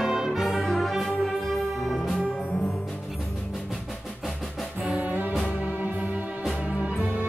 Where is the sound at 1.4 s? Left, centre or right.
Centre.